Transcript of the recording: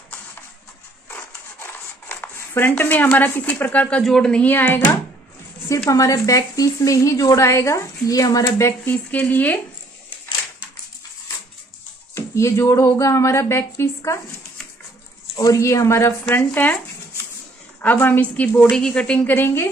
Front में हमारा किसी प्रकार का जोड़ नहीं आएगा, सिर्फ हमारे बैक पीस में ही जोड़ आएगा। ये हमारा बैक पीस के लिए ये जोड़ होगा हमारा बैक पीस का, और ये हमारा फ्रंट है। अब हम इसकी बॉडी की कटिंग करेंगे।